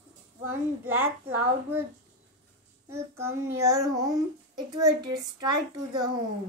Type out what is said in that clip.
One black cloud will come near home, it will destroy to the home.